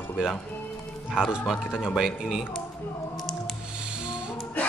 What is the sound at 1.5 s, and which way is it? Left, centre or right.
Speech, centre.